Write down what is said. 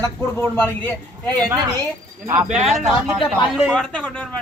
எனக்கு கொடுக்க விட மாட்டேங்கிறே. ஏய், என்னடி? வந்துட்ட பல்லு. குடத்தை கொண்டு வர.